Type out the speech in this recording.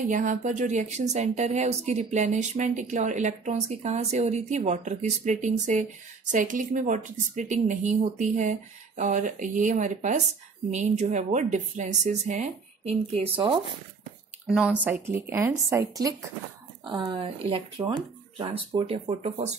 यहाँ पर जो रिएक्शन सेंटर है उसकी रिप्लेनिशमेंट इलेक्ट्रॉन्स की कहाँ से हो रही थी, वाटर की स्प्लिटिंग से। साइक्लिक में वाटर की स्प्लिटिंग नहीं होती है। और ये हमारे पास मेन जो है वो डिफरेंसेस हैं in case of non cyclic and cyclic electron transport या फोटोफॉस्फोराइलेशन।